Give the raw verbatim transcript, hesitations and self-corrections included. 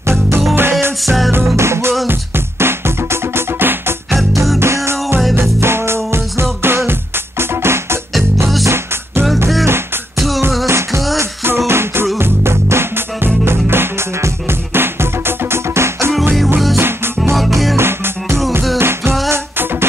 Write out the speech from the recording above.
Tucked away inside of the woods. Had to get away before it was no good. It was burning to us good through and through. And we was walking through the park.